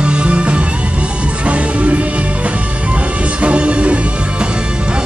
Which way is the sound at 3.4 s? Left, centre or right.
Right.